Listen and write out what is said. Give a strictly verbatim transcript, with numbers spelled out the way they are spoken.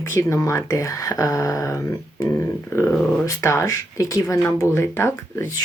Необхідно мати е, стаж, який ви набули, так?